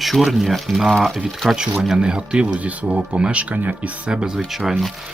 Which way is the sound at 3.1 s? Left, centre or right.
Right.